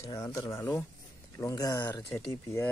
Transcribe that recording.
Jangan terlalu longgar, jadi biar.